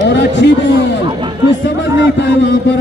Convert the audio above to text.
और अच्छी बॉल, कुछ समझ नहीं पाए वहां पर।